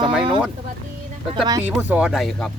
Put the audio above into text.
สมัยโน้น ตั้งแต่ปีพศใดครับ